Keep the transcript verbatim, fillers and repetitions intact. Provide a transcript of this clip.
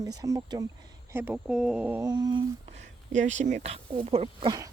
삽목 좀 해보고 열심히 갖고 볼까.